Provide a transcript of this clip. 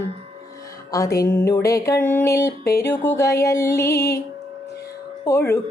അതെന്നുടെ കണ്ണിൽ പെരുകുകയല്ലീ.